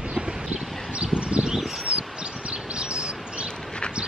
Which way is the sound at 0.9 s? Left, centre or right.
Right.